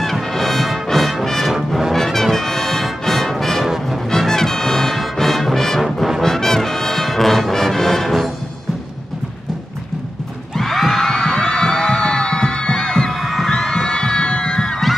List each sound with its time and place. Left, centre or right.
0.0 s brass instrument: centre
1.7 s music: centre
4.1 s brass instrument: centre
6.2 s brass instrument: centre
10.6 s music: centre
13.2 s crowd: centre